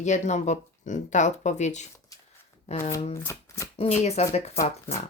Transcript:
Jedną, bo ta odpowiedź nie jest adekwatna.